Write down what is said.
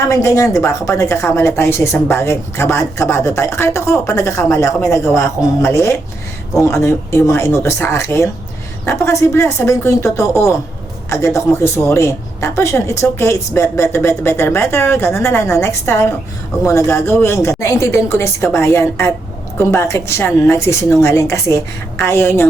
Amin ganyan, di ba? Kapag nagkakamali tayo sa isang bagay, kabado tayo. Kahit ako, pag nagkakamali ako, may nagawa akong mali, kung ano yung mga inutos sa akin, napakasimple, sabihin ko yung totoo. Agad ako magsusorry. Tapos yun, it's okay, it's better, better, better, better, better. Ganun na lang na next time, huwag mo na gagawin. Naintindihan ko na si Kabayan at kung bakit siya nagsisinungaling kasi ayaw niyang